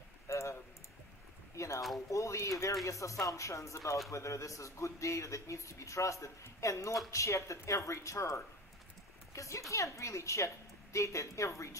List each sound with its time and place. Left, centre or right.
0.3 s typing: left
1.6 s a sound: left
2.0 s speech: left